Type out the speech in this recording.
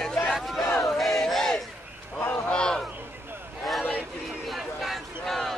Got to go, hey, hey. Ho, ho. LAPD's got to go.